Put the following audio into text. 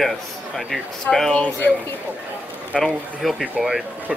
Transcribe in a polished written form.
Yes, I do spells. How do you heal people? I don't heal people. I put